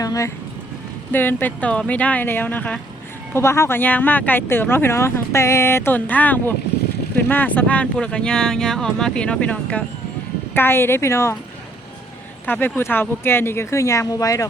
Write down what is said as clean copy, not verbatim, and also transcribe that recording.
น้องเอ้ย เดินไปต่อไม่ได้แล้วนะคะ เพราะว่าเฮากับยางมาไกลเติบเนาะพี่น้องเนาะตั้งแต่ต้นทางพู้น ขึ้นมาสะพานพู้นแล้วก็ย่างย่างออกมาพี่เนาะพี่น้องก็ ไกลเด้พี่น้อง ถ้าเป็นผู้เฒ่าผู้แก่นี่ก็คือย่างบ่ไหวดอก